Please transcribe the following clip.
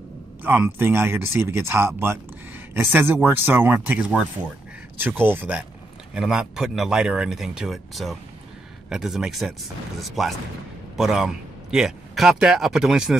thing out here to see if it gets hot, but it says it works, so I'm gonna have to take his word for it. It's too cold for that. And I'm not putting a lighter or anything to it, so that doesn't make sense because it's plastic. But yeah, cop that. I'll put the links in the